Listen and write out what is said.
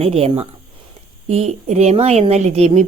രമ. ഈ രമ എന്നാൽ രമി.